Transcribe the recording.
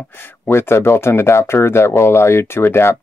with a built-in adapter that will allow you to adapt.